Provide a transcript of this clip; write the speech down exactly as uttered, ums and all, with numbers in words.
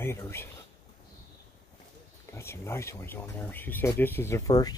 Tomatoes. Got some nice ones on there. She said this is the first.